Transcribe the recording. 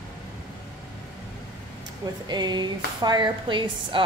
With a fireplace,